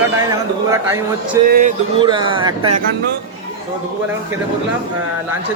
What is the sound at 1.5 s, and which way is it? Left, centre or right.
Speech, right.